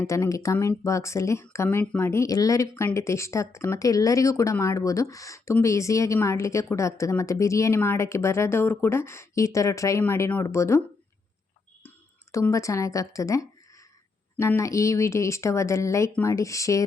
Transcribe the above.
ಅಂತ ನನಗೆ ಕಮೆಂಟ್ ಬಾಕ್ಸಲ್ಲಿ ಕಮೆಂಟ್ ಮಾಡಿ. ಎಲ್ಲರಿಗೂ ಖಂಡಿತ ಇಷ್ಟ ಆಗ್ತದೆ ಮತ್ತು ಎಲ್ಲರಿಗೂ ಕೂಡ ಮಾಡ್ಬೋದು. ತುಂಬ ಈಸಿಯಾಗಿ ಮಾಡಲಿಕ್ಕೆ ಕೂಡ ಆಗ್ತದೆ. ಮತ್ತು ಬಿರಿಯಾನಿ ಮಾಡೋಕ್ಕೆ ಬರದವರು ಕೂಡ ಈ ಥರ ಟ್ರೈ ಮಾಡಿ ನೋಡ್ಬೋದು, ತುಂಬ ಚೆನ್ನಾಗಾಗ್ತದೆ. ನನ್ನ ಈ ವಿಡಿಯೋ ಇಷ್ಟವಾದಲ್ಲಿ ಲೈಕ್ ಮಾಡಿ, ಶೇರ್.